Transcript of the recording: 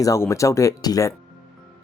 စားကိုမကြောက်တဲ့ဒီလက်။